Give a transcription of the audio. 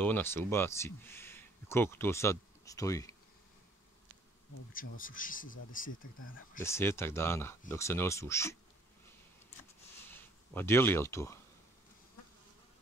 Ona se ubaci. I koliko to sad stoji? Obično osuši se za desetak dana. Desetak dana, dok se ne osuši. A dijeli je li to?